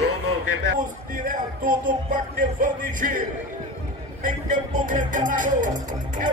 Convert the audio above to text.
Direto do Parque Vanigi, em Campo Grande, Alagoas.